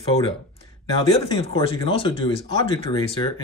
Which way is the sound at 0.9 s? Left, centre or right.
Centre.